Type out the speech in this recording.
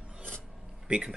Be